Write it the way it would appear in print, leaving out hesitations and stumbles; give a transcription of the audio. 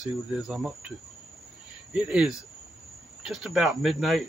See what it is I'm up to. It is just about midnight.